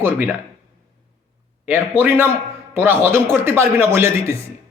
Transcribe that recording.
করবি না। এর পরিণাম তোরা হজম করতে পারবি না বলে দিতেছি।